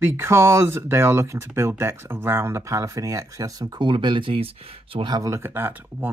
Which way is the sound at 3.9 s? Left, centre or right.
Right.